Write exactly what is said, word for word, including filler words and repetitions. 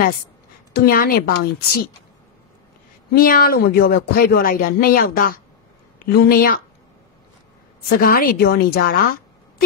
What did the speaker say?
သူများနဲ့ပေါင်းရင်ချိမြားလို့မပြောပဲခွဲပြောလိုက်တာနှစ်ယောက်သားလူနှစ်ယောက်စကားတွေပြောနေကြတာ။